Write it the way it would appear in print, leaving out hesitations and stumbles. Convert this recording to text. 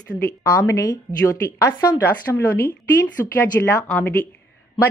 ఆమెనే జ్యోతి. అస్సాం రాష్ట్రంలోని తీన్సుకియా జిల్లా ఆమెది.